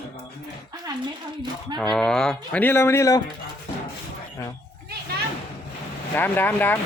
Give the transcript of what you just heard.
อาหารเม็ดเขาอยู่นี่มา อ๋อ มานี่เร็วมานี่เร็วเอา นี่น้ ดามดามดาม